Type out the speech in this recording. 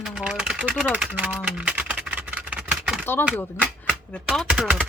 있는 거 이렇게 두드려주면 좀 떨어지거든요. 이렇게 떨어뜨려서.